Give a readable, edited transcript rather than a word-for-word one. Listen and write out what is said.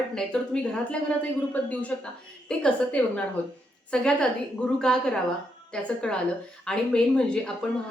नाहीतर तुम्ही घरातल्या घरातही गुरुपद देऊ शकता. ते कसं ते बघणार आहोत. सगळ्यात आधी गुरु का करावा त्याचं कळालं आणि मेन म्हणजे आपण.